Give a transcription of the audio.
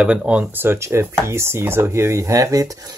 on such a PC. So here we have it.